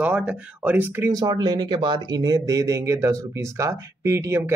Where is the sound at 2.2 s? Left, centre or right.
Right.